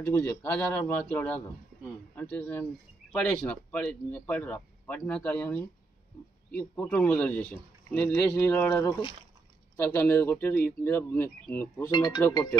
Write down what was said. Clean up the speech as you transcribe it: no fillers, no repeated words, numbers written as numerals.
గుంజే కాజారా బాకీలోడు అంటే నేను పడేసిన, పడిరా పడినాక ఏమి ఈ కుట్రలు మొదలు చేసాను. నేను లేచి నిలబడరకు తలకాయ మీద కొట్టారు, ఈ మీద కూర్చున్నప్పుడే కొట్టారు.